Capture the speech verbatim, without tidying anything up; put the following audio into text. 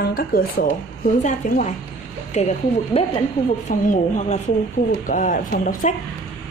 Các cửa sổ hướng ra phía ngoài, kể cả khu vực bếp lẫn khu vực phòng ngủ hoặc là khu, khu vực uh, phòng đọc sách.